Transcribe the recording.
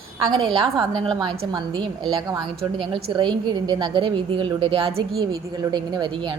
അങ്ങനെ എല്ലാ സാധനങ്ങളും വാങ്ങിച്ച് മന്തിയും എല്ലാമൊക്കെ വാങ്ങിച്ചുകൊണ്ട് ഞങ്ങൾ ചിറയിൻകീഴിന്റെ നഗരവീഥികളിലൂടെ രാജകീയ വീഥികളിലൂടെ ഇങ്ങനെ വരികയാണ്.